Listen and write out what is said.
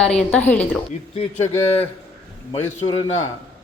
ಅಂತ ಹೇಳಿದರು. ಇತ್ತೀಚೆಗೆ ಮೈಸೂರಿನ